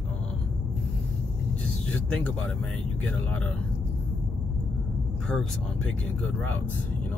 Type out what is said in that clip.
Just think about it, man. You get a lot of perks on picking good routes.